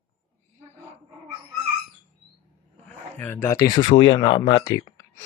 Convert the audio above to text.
Yan, dating susuyan mga kamatik.